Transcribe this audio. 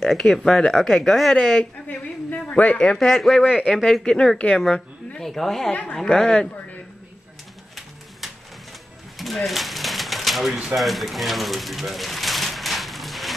I can't find it. Okay, go ahead, A. Okay, we've never. Wait, Aunt Patty, wait, Aunt Patty's getting her camera. Okay, go ahead. I'm ready. Go ahead. Now we decided the camera would be better.